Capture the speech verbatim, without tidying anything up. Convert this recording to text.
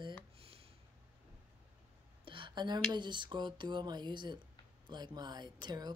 I normally just scroll through them. I use it like my tarot.